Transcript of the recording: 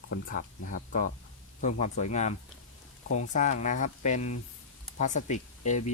คนขับนะครับ ก็เพิ่มความสวยงาม โครงสร้างนะครับเป็นพลาสติก